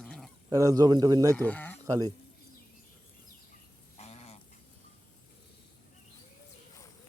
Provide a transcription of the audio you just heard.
এটা জমিন টমিন নাই তো খালি।